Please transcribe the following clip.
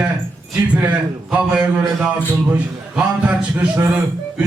Cipre kafaya göre dağıtılmış, kantar çıkışları.